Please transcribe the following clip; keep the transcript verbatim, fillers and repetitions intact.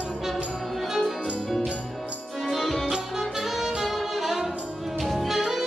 (no speech)